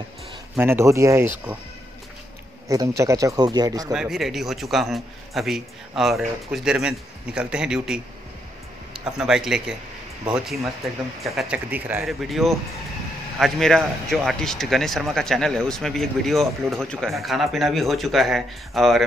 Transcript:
मैंने धो दिया है इसको, एकदम चकाचक हो गया है डिस्कवर। मैं भी रेडी हो चुका हूँ अभी और कुछ देर में निकलते हैं ड्यूटी अपना बाइक लेके। बहुत ही मस्त एकदम चकाचक दिख रहा है। मेरे वीडियो आज मेरा जो आर्टिस्ट गणेश शर्मा का चैनल है उसमें भी एक वीडियो अपलोड हो चुका है। खाना पीना भी हो चुका है और।